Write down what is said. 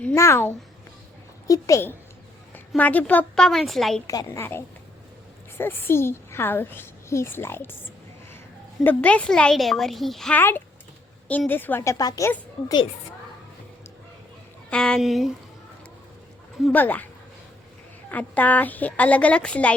नाव इथे माझे पप्पा पण स्लाईड करणार आहेत. So see how he slides. The best slide ever he had in this water park is this. And बघा, आता हे अलग अलग स्लाईड.